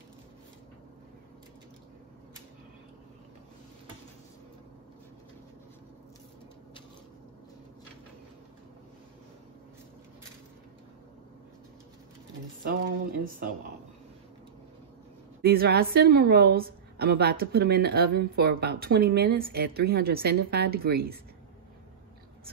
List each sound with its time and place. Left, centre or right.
12.6 s speech: right
15.4 s a woman's voice: right